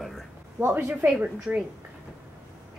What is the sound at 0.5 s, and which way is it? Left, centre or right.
Speech, right.